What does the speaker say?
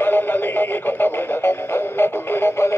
Dale alegría y cosa buena. Dale a tu cuerpo.